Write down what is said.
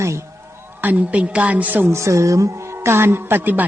อันเป็นการส่งเสริมการปฏิบัติ